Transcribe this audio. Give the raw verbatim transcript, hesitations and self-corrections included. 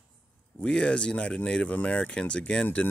We as United Native Americans again denounce.